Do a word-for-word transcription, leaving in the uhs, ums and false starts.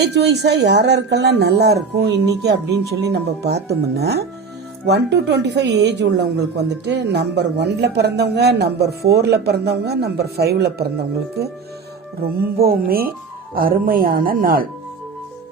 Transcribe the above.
Age வைஸாக யார் யாருக்கெல்லாம் நல்லா இருக்கும் இன்னைக்கு அப்படின்னு சொல்லி நம்ம பார்த்தோம்னா, one to twenty five age உள்ளவங்களுக்கு வந்துட்டு நம்பர் ஒன்ல பிறந்தவங்க, நம்பர் ஃபோரில் பிறந்தவங்க, நம்பர் ஃபைவ்ல பிறந்தவங்களுக்கு ரொம்பவுமே அருமையான நாள்.